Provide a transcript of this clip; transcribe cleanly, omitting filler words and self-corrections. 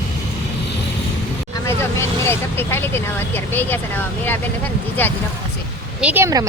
અમે જો મેન મીરાએ ચપટી ખાઈ લીધી ને હવે અત્યારે બે ગયા છે ને હવે મીરાબેન છે ને જીજાજી રમવો છે. એ કેમ રમે?